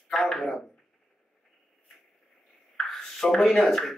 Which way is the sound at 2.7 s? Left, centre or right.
Centre.